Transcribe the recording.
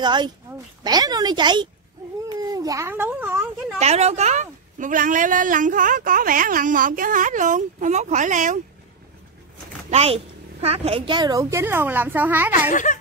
Rồi, bẻ nó luôn đi chị. Dạ ăn đâu ngon chứ nó. Trời đâu có. Một lần leo lên lần khó, có bẻ lần một chứ hết luôn. Mai mốt khỏi leo. Đây, phát hiện trái đu đủ chín luôn, làm sao hái đây.